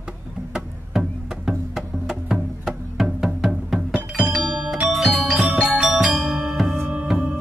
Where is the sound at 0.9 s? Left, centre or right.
Centre.